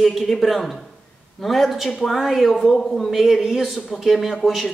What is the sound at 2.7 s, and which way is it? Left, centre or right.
Speech, centre.